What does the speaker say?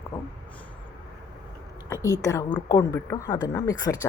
ಈ ಥರ ಹುರ್ಕೊಂಡ್ಬಿಟ್ಟು ಅದನ್ನು ಮಿಕ್ಸರ್.